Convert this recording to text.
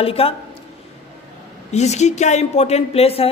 इसकी क्या important place है?